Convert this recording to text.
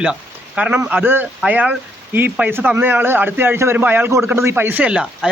കാരണം അത് അയാൾ ഈ പൈസ തന്നയാൾ അടുത്ത ആഴ്ച വരുമ്പോൾ അയാൾക്ക് കൊടുക്കേണ്ടത് ഈ പൈസയല്ല.